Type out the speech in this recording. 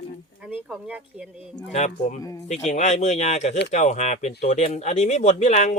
อันนี้ของย่าเขียนเอง ครับผมที่กิ่งไล่มือยาก็คือ95เป็นตัวเด่นอันนี้มีบทมีราง